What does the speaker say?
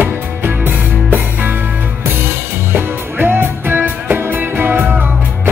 Let that dirty world.